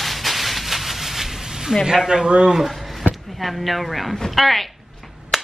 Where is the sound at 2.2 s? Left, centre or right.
Right.